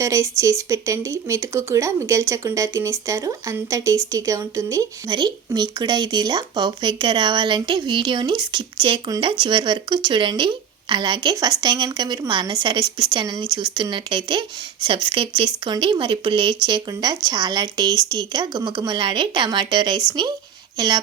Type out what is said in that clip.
Rice చేసి పెట్టండి, మెతుకు కూడా మిగల్చకుండా తినేస్తారు, అంత టేస్టీగా ఉంటుంది. మరి మీకు కూడా ఇది ఇలా పర్ఫెక్ట్గా రావాలంటే వీడియోని స్కిప్ చేయకుండా చివరి వరకు చూడండి. అలాగే ఫస్ట్ టైం కనుక మీరు మానస రెసిపీస్ ఛానల్ని చూస్తున్నట్లయితే సబ్స్క్రైబ్ చేసుకోండి. మరి ఇప్పుడు లేట్ చేయకుండా చాలా టేస్టీగా గుమగుమలాడే టమాటో రైస్ని ఎలా